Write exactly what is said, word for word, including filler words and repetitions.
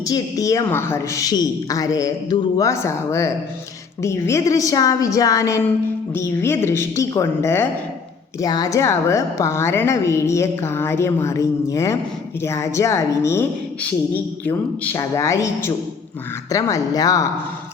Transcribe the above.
തിരിച്ചെത്തിയ മഹർഷി ആര്? ദുർവാസാവ്. ദിവ്യദൃശാ വിജാനൻ, ദിവ്യദൃഷ്ടി കൊണ്ട് രാജാവ് പാരണ വീടിയ കാര്യമറിഞ്ഞ് രാജാവിനെ ശരിക്കും ശകാരിച്ചു. മാത്രമല്ല.